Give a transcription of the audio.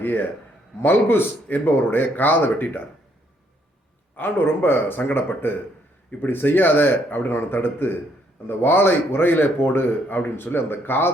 மல்குஸ் என்பவருடைய காதை வெட்டிட்டார். ஆண்டவர் ரொம்ப சங்கடப்பட்டு இப்படி செய்யாத அப்படின்னு அவனை தடுத்து அந்த வாளை உரையிலே போடு அப்படின்னு சொல்லி அந்த காதை